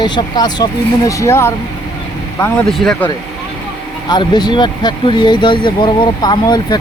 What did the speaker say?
এইসব কাজ সব ইন্দোনেশিয়া আর বাংলাদেশিরা করে। আর বেশিরভাগ ফ্যাক্টরি এই ধর যে বড় বড় পাম অয়েল।